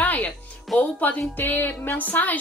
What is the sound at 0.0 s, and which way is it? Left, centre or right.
Music, left.